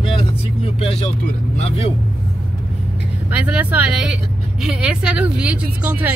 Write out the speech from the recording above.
Meta de 5 mil pés de altura, navio. Mas olha só, aí, esse era o vídeo descontraído.